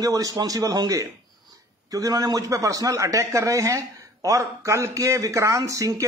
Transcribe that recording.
वो रिस्पॉन्सिबल होंगे, क्योंकि उन्होंने मुझ पर पर्सनल अटैक कर रहे हैं। और कल के विक्रांत सिंह के।